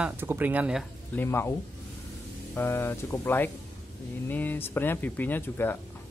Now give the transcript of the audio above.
Cukup ringan ya, 5U, cukup light. Ini sebenarnya BP-nya juga.